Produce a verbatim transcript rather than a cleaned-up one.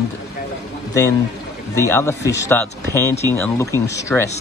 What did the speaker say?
Then the other fish starts panting and looking stressed.